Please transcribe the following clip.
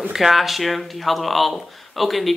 Een kaasje, die hadden we al. Ook in die